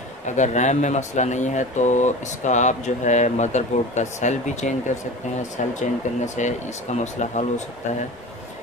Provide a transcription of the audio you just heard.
अगर रैम में मसला नहीं है तो इसका आप जो है मदरबोर्ड का सेल भी चेंज कर सकते हैं। सेल चेंज करने से इसका मसला हल हो सकता है।